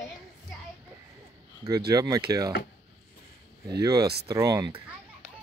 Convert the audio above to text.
Good job, Michaela. You are strong.